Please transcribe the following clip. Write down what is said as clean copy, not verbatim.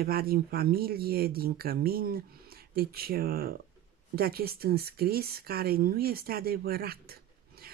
Din familie, din cămin, deci de acest înscris care nu este adevărat.